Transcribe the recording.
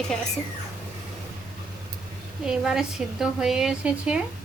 দেখে আসি। এবারে সিদ্ধ হয়ে এসেছে।